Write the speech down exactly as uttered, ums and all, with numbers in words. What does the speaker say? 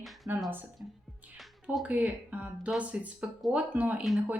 Наносити. Поки досить спекотно і не хочеться.